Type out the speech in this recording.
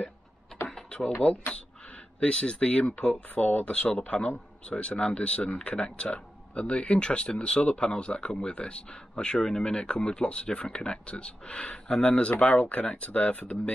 12 volts. This is the input for the solar panel, so it's an Andycine connector. And the interesting, the solar panels that come with this, I'll show you in a minute, come with lots of different connectors. And then there's a barrel connector there for the